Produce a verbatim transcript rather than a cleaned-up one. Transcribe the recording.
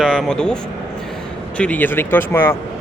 Modułów. Czyli jeżeli ktoś ma